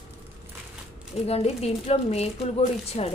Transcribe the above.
ఇగండి దీంట్లో మేకులు కూడా ఇచ్చాడు.